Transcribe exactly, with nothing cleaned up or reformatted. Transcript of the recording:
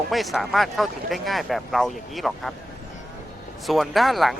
งไม่สามารถเข้าถึงได้ง่ายแบบเราอย่างนี้หรอกครับ ส่วนด้านหลัง